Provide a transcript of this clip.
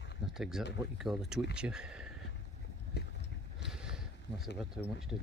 Not exactly what you call a twitcher. Must have had too much to